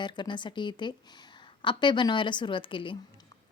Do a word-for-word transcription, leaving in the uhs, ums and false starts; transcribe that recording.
तयार करण्यासाठी इथे आप्पे बनवायला सुरुवात केली.